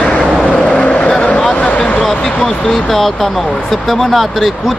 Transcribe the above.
Dărâmată pentru a fi construită alta nouă. Săptămâna trecută,